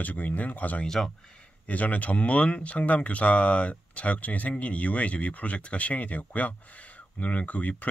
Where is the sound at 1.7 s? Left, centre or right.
Left.